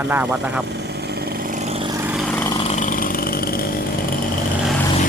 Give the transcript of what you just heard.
านหน้าวัดนะครับ